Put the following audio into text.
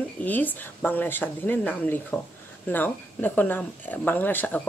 Is বাংলায় 7 দিনের নাম লিখো। নাও দেখো নাম বাংলা।